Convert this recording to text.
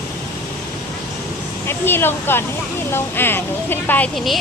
ให้พี่ลงก่อนให้พี่ลงหนูขึ้นไปทีนี้